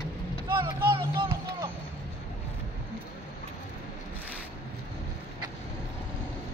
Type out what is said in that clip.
Solo, solo, solo, solo.